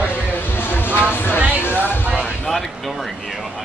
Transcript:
Not ignoring you.